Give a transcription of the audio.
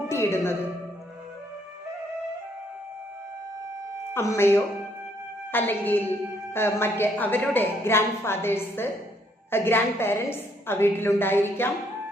കൂട്ടിയിടുന്നത്. അമ്മയോ അല്ലെങ്കിൽ മറ്റ് അവരുടെ grand fathers, grand parents ആ വീട്ടിലുണ്ടായിരിക്കാം.